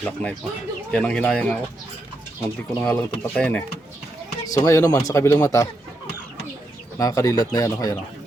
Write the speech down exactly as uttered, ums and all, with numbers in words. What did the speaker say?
Black Knight. No? Kaya nang hinayang ako. Muntik ko na nga lang itong patayin eh. So ngayon naman sa kabilang mata, nakakadilat na yan. Oh. Ayan oh.